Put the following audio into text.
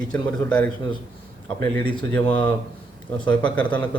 किचनमध्ये सुद्धा डायरेक्शन्स आपल्या लेडीजचं जेव्हा स्वयंपाक करताना.